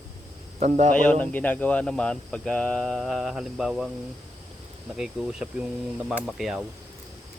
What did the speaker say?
Ngayon, Tanda ko yun. ang ginagawa naman, pag halimbawang nakikiusap yung namamakyaw,